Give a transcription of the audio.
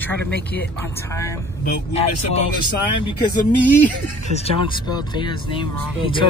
Try to make it on time. But we messed up on the sign because of me. Because John spelled Vea's name wrong. He told